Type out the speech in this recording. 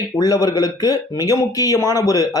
உள்ளவர்களுக்கு மிக முக்கியமான ஒரு